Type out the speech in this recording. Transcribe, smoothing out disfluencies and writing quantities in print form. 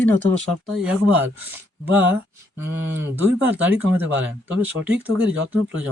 অথবা সপ্তাহে একবার বা দুইবার দাড়ি কমাতে পারেন, তবে সঠিক ত্বকের যত্ন প্রয়োজন।